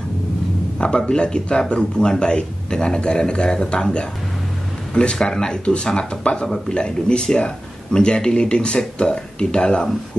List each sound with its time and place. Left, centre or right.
0.7 s speech: centre